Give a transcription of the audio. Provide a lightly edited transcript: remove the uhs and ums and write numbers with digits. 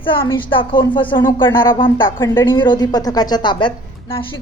आमिष दाखवून फसवणूक करणारा भामटा खंडणीविरोधी पथकाच्या ताब्यात. नाशिक.